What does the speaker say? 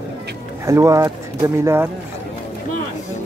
حلوات جميلات.